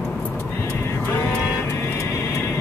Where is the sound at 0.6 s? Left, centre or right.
Left.